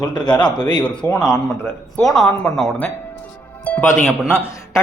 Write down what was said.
சொல்லிட்டு இருக்காரு. அப்போவே இவர் ஃபோனை ஆன் பண்ணுறாரு. ஃபோனை ஆன் பண்ண உடனே பார்த்தீங்க அப்படின்னா.